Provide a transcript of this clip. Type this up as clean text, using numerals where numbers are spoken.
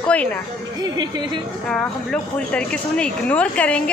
कोई ना, हम लोग पूरी तरीके से उन्हें इग्नोर करेंगे।